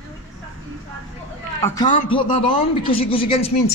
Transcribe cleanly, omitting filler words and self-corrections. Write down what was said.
I can't put that on because it goes against me.